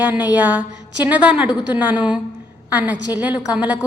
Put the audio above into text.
అన్నయ్య, చిన్నదాన్ని అడుగుతున్నాను అన్న చెల్లెలు కమలకు.